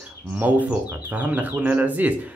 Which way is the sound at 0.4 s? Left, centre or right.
Right.